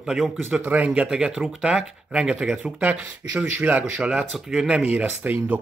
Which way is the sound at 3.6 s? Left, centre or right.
Right.